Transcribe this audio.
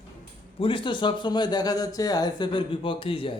Police তো সবসময় দেখা যাচ্ছে আইএসএফের বিপক্ষেই যায়।